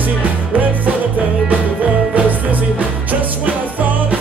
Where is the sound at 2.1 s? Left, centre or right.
Right.